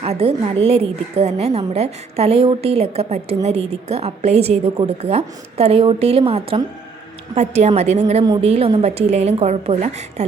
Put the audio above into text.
അത് നല്ല രീതിക്ക് തന്നെ നമ്മുടെ തലയോട്ടിയിലൊക്കെ പറ്റുന്ന രീതിക്ക് അപ്ലൈ ചെയ്ത് കൊടുക്കുക. തലയോട്ടിയിൽ മാത്രം പറ്റിയാൽ മതി, നിങ്ങളുടെ മുടിയിലൊന്നും പറ്റിയില്ലെങ്കിലും കുഴപ്പമില്ല.